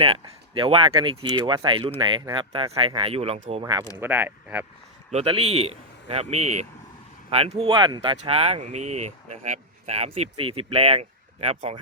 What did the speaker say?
เนี่ยเดี๋ยวว่ากันอีกทีว่าใส่รุ่นไหนนะครับ ถ้าใครหาอยู่ลองโทรมาหาผมก็ได้นะครับโรตารี่นะครับมี ผานพวนตาช้างมีนะครับ30-40 แรงนะครับของ